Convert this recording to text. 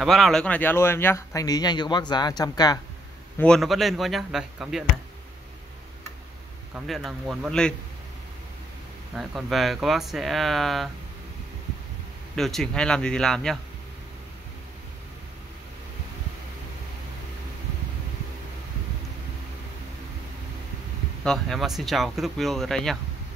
Bác nào lấy con này thì alo em nhá, thanh lý nhanh cho các bác giá 100k. Nguồn nó vẫn lên coi nhá. Đây, cắm điện này. Cắm điện là nguồn vẫn lên. Đấy, còn về các bác sẽ điều chỉnh hay làm gì thì làm nhá. Rồi, em xin chào, kết thúc video ở đây nhá.